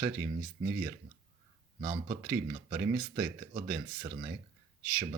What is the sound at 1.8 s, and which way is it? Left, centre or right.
Speech, right.